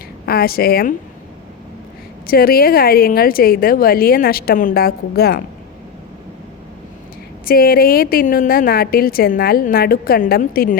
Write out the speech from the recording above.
ആശയം: ചെറിയ കാര്യങ്ങൾ ചെയ്ത് വലിയ നഷ്ടമുണ്ടാക്കുക. ചേരയെ തിന്നുന്ന നാട്ടിൽ ചെന്നാൽ നടുക്കണ്ടം തിന്നണം.